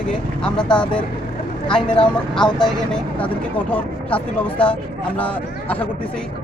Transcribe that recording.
আমরা তাদের আইনের আওতায় এনে তাদেরকে কঠোর শাস্তির ব্যবস্থা আমরা আশা করতেছি।